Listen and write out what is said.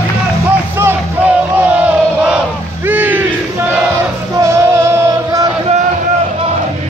Sokolova Istarskoga grada.